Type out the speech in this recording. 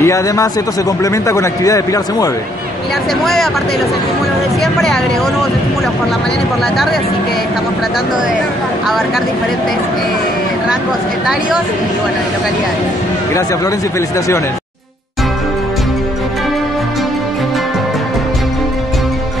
Y además esto se complementa con actividad de Pilar se Mueve. Pilar se Mueve, aparte de los estímulos de siempre, agregó nuevos estímulos por la mañana y por la tarde, así que estamos tratando de abarcar diferentes rangos etarios y, bueno, y localidades. Gracias, Florencia, y felicitaciones.